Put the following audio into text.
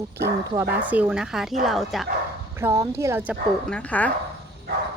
กิ่งถั่วบราซิลนะคะ ที่เราจะพร้อมที่เราจะปลูกนะคะ